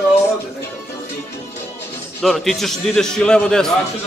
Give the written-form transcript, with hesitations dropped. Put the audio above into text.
Dobro, ti ćeš da ideš i levo desno.